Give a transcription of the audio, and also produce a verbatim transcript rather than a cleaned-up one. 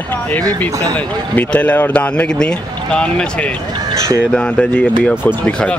ये भी बीतल है। बीतल है। और दांत में कितनी है? दांत में छः। छः दांत है जी। अभी आपको दिखाते।